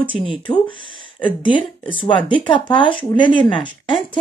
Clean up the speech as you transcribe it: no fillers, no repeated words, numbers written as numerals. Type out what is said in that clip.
Et tout دير soit décapage ولا les mèches.